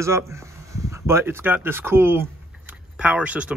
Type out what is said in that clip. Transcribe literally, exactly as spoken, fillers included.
Up, but it's got this cool power system.